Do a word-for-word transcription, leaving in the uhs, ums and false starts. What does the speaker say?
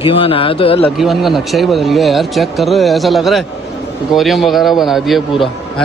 Lucky one आया तो यार लकी वन का नक्शा ही बदल गया यार, चेक कर रहे हो, ऐसा लग रहा है एक्वेरियम वगैरह बना दिया पूरा।